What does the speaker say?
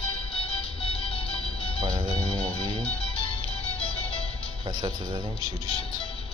حالا زدیم movie، وسط زدیم، شروع شد.